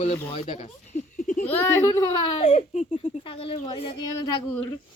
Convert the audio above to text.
বলে ভয় দেখাচ্ছে। ওই হনুমান, ছাগলের ভয় দেখিও না ঠাকুর।